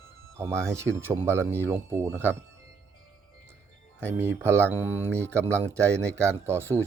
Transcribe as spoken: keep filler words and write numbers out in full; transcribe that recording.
เอามาให้ชื่นชมบารมีหลวงปู่นะครับ ให้มีพลังมีกำลังใจในการต่อสู้